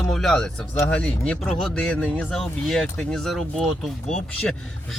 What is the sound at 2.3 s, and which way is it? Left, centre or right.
Speech, centre.